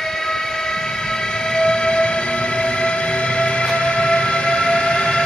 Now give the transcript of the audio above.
(no speech)